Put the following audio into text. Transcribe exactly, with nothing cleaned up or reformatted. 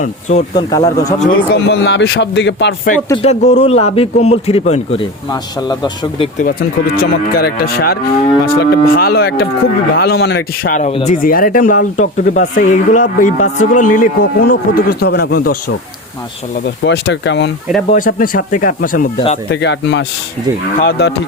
চোট কোন কালার কোন সব ঝোল কম্বল নাভি সব দিকে পারফেক্ট। প্রত্যেকটা গরু লাভি কম্বল থ্রি পয়েন্ট করে। মাশাআল্লাহ, দর্শক দেখতে পাচ্ছেন খুবই চমৎকার একটা সার। মাশাআল্লাহ, একটা ভালো একটা খুবই ভালো মানের একটা সার হবে। জি জি, আর এটা লাল টকটকে বাচ্চা, এইগুলা এই বাচ্চাগুলো নিলে কখনো ক্ষতিগ্রস্ত হবে না কোনো দর্শক। মাশাআল্লাহ, দর্শক, বয়সটা কেমন? এটা বয়স আপনি সাত থেকে আট মাসের মধ্যে আছে। সাত থেকে আট মাস। জি। খাওয়া দাওয়া ঠিক।